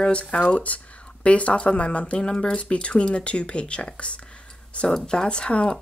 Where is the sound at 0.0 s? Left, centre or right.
Left.